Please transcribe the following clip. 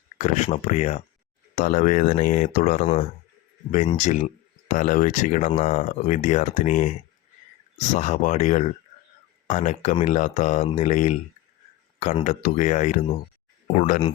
കൃഷ്ണപ്രിയ. തലവേദനയെ തുടർന്ന് ബെഞ്ചിൽ തലവെച്ച് കിടന്ന വിദ്യാർത്ഥിനിയെ സഹപാഠികൾ അനക്കമില്ലാത്ത നിലയിൽ കണ്ടെത്തുകയായിരുന്നു. ഉടൻ.